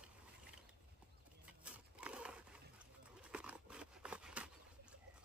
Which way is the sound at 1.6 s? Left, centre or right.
Centre.